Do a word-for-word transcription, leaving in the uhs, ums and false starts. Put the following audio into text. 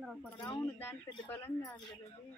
అవును, దాని పెద్ద బలం కాదు కదా అది.